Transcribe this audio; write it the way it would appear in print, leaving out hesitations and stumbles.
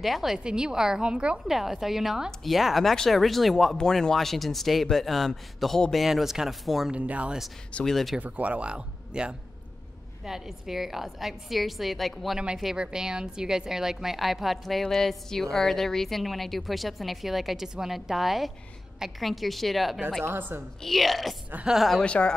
Dallas, and you are homegrown Dallas, are you not? Yeah, I'm actually originally born in Washington State, but the whole band was kind of formed in Dallas, so we lived here for quite a while. Yeah. That is very awesome. I'm seriously, like, one of my favorite bands. You guys are like my iPod playlist. You are the reason when I do push-ups and I feel like I just want to die, I crank your shit up. And That's I'm like, awesome. Yes. I wish our